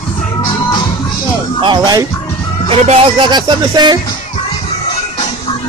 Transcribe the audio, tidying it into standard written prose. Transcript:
All right. Anybody else got something to say?